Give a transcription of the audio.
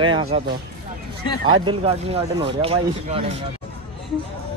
यहाँ का तो आज दिल गार्डन गार्डन हो रहा भाई।